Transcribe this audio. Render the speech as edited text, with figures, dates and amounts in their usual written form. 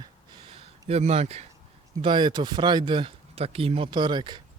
Jednak daje to frajdę, taki motorek.